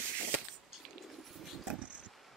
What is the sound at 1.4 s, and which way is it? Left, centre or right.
Dog, right.